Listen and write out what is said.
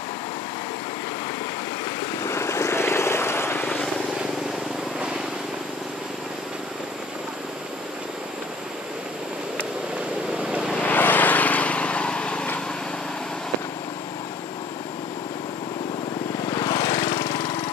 (no speech)